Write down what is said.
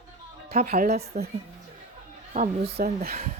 다 발랐어. 아, 못 산다.